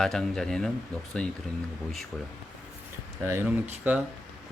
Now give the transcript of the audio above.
가장자리에는 녹선이 들어있는 거 보이시고요. 자, 이놈은 키가